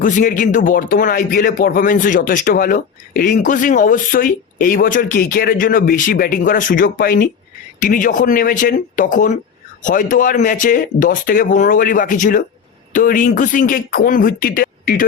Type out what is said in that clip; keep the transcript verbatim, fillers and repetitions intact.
সিংয়ের কিন্তু বর্তমান আইপিএলে পারফরমেন্সও যথেষ্ট ভালো। রিঙ্কু সিং অবশ্যই এই বছর কেকেআরের জন্য বেশি ব্যাটিং করার সুযোগ পায়নি। তিনি যখন নেমেছেন, তখন হয়তো আর ম্যাচে দশ থেকে পনেরো বলই বাকি ছিল। তো রিঙ্কু সিংকে কোন ভিত্তিতে টি?